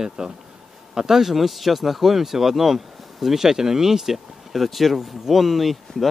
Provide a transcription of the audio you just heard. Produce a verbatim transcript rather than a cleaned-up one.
Этого. А также мы сейчас находимся в одном замечательном месте. Это Червонный, да,